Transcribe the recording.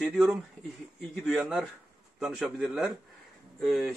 Ediyorum. İlgi duyanlar danışabilirler.